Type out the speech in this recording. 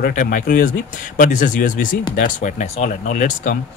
Product have micro USB, but this is USB-C. That's quite nice. All right, now let's come.